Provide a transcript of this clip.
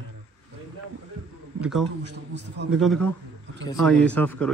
दिखाओ दिखाओ दिखाओ। हाँ ये साफ करो।